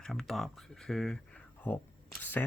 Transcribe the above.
คำตอบคือ 6 เซต